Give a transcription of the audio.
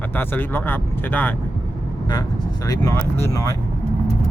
อัตรา slip lock up ใช้ได้ นะสลิปน้อย ลื่นน้อย